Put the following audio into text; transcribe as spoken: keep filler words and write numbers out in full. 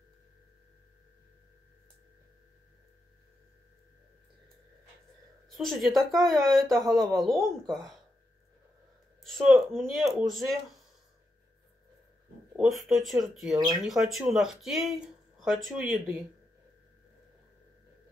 Слушайте, такая эта головоломка, что мне уже осточертело. Не хочу ногтей, хочу еды.